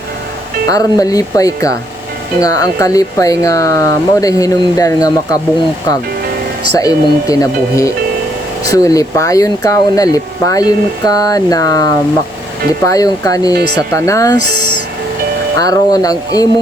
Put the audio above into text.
Aron malipay ka nga ang kalipay nga mao day hinungdan nga makabungkag sa imong kinabuhi. So lipayon ka una, lipayon ka na lipayon ka ni Satanas aron ang imong.